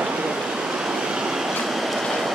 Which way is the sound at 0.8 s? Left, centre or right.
Centre.